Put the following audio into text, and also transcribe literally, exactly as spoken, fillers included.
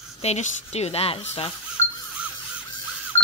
They just do that stuff.